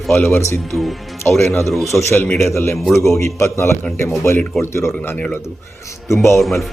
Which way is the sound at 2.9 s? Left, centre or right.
Left.